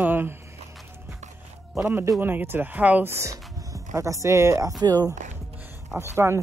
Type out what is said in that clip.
What I'm gonna do when I get to the house, like I said, I feel I'm starting to